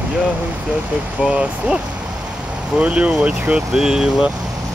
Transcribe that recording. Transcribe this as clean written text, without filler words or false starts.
Я гусяток пасла, полювать ходила.